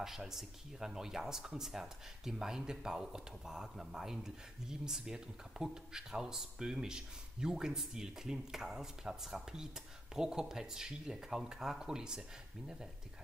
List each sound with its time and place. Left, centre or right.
0.0 s speech: centre